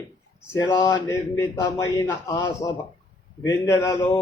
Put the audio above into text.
శిలా నిర్మితమైన ఆ సభ వెన్నెలలో.